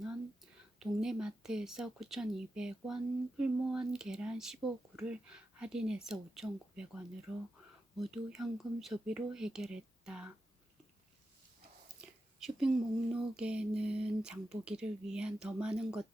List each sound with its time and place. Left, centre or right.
0.8 s speech: centre
11.9 s whispering: centre
13.3 s speech: centre